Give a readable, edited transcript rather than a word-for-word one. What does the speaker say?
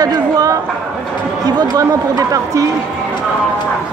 De voix, qui votent vraiment pour des partis.